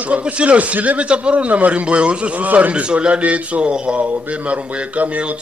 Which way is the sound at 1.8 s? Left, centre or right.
Right.